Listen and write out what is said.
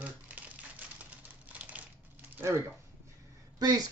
There we go. Base.